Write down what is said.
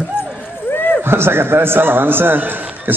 Vamos a cantar esta alabanza.